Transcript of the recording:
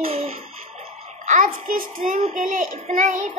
आज की स्ट्रीम के लिए इतना ही।